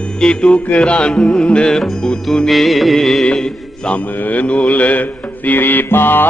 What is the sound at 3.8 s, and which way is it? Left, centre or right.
Music, left.